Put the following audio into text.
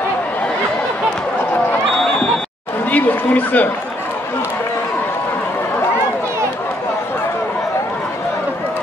From the Eagles 27.